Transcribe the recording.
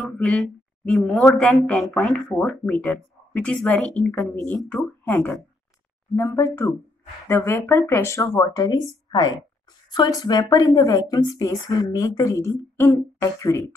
Will be more than 10.4 meter, which is very inconvenient to handle. Number 2, the vapor pressure of water is high. So its vapor in the vacuum space will make the reading inaccurate.